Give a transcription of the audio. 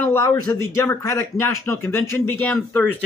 Hours of the Democratic National Convention began Thursday.